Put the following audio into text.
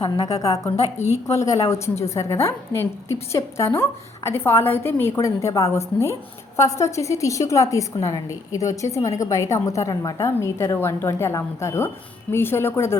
సన్నగా కాకుండా ఈక్వల్గా ఎలా వచ్చింది చూసారు కదా. నేను టిప్స్ చెప్తాను, అది ఫాలో అయితే మీకు కూడా ఇంతే బాగా వస్తుంది. ఫస్ట్ వచ్చేసి టిష్యూ క్లాత్ తీసుకున్నానండి. ఇది వచ్చేసి మనకి బయట అమ్ముతారనమాట, మీటరు 120 అలా అమ్ముతారు. మీషోలో కూడా.